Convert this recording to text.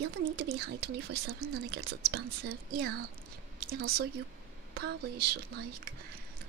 You don't need to be high 24/7, then it gets expensive. Yeah. And also, you probably should like.